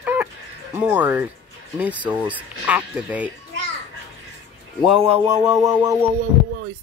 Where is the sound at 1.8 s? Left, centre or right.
Centre.